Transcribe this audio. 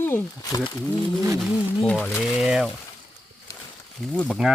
เปิด อู้ นี่ พอแล้ว อู้ บักงา